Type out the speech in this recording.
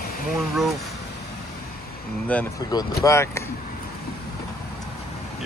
Moonroof. And then if we go in the back,